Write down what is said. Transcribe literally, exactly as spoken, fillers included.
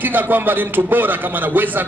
Hakika kwamba ni mtu bora kama anaweza.